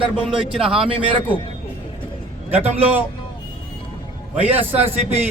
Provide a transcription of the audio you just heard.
సందర్భంలో ఇచ్చిన హామీ మేరకు గతంలో వైఎస్ఆర్సీపీ.